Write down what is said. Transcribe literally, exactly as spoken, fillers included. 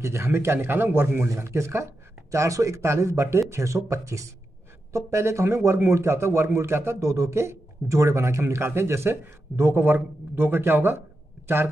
हमें क्या निकालना, वर्गमूल निकालना, किसका, चार सौ इकतालीस बटे छः सौ पच्चीस। तो पहले तो हमें वर्गमूल क्या होता है, वर्गमूल क्या होता है, दो दो के जोड़े बना के हम निकालते हैं। जैसे दो का वर्ग, दो का क्या होगा, चार।